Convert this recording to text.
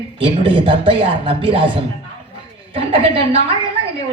என்னுடைய தந்தையார் நம்பிராசன். கண்ட கண்ட நாயெல்லாம் என்னை.